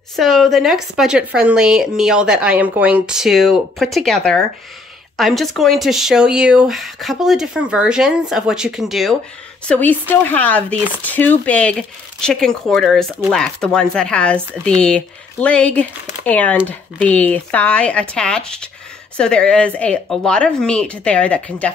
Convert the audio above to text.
So the next budget-friendly meal that I am going to put together, I'm just going to show you a couple of different versions of what you can do. So we still have these two big chicken quarters left, the ones that has the leg and the thigh attached. So there is a lot of meat there that can